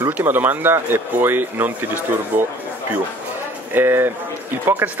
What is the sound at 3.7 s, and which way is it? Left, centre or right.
Speech, right.